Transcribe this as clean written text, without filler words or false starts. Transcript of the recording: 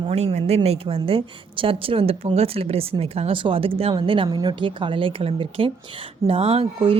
Morning வந்து இன்றைக்கி வந்து சர்ச்சில் வந்து பொங்கல் செலிப்ரேஷன் வைக்காங்க. ஸோ அதுக்கு தான் வந்து நான் முன்னோட்டியே காலையிலே கிளம்பியிருக்கேன். நான் கோயில்.